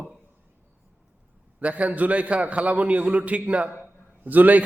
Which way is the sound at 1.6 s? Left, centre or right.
Right.